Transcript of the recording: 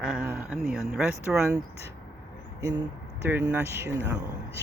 Ano yun? Restaurant International.